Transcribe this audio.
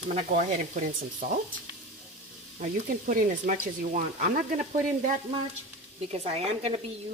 I'm going to go ahead and put in some salt. Now you can put in as much as you want. I'm not going to put in that much because I am going to be